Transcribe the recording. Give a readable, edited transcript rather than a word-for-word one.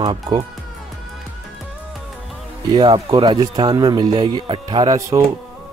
आपको। ये आपको राजस्थान में मिल जाएगी 1800।